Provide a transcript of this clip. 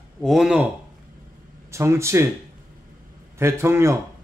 오너, 정치인, 대통령.